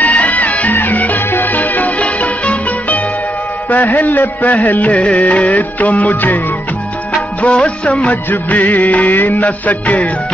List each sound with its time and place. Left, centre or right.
0.0 s music: left
7.4 s music of bollywood: left
8.3 s music: left
9.0 s music: left
9.3 s music: left